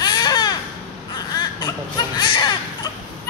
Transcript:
Empat.